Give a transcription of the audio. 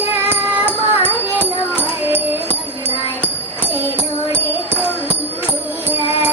മാരെ നമ്മൾ നന്നായി ചേലോടെ.